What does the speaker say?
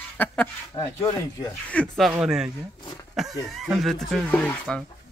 Ha, ko'ring uka. Sog' bo'ling, aka. Butun O'zbekiston.